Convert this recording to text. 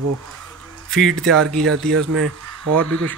वो फीड तैयार की जाती है, उसमें और भी कुछ।